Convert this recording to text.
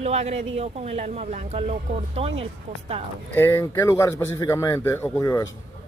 Lo agredió con el arma blanca, lo cortó en el costado. ¿En qué lugar específicamente ocurrió eso?